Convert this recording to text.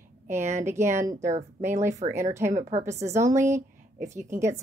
And again, they're mainly for entertainment purposes only. If you can get